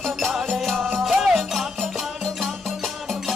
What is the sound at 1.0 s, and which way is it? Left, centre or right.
Music, centre.